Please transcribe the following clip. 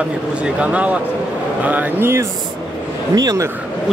Друзей канала, неизменных.